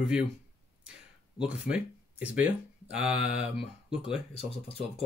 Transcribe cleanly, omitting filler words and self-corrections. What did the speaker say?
Review. Luckily for me, it's beer. Luckily, it's also past 12 o'clock.